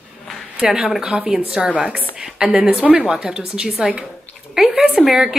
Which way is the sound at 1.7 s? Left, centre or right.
Right.